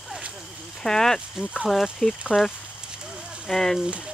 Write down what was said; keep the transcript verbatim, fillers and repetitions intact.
Pat and Cliff, Heathcliff, and